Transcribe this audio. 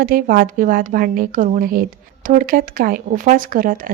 वादविवाद भांडणे करू नयेत. थोडक्यात काय, उपवास करत.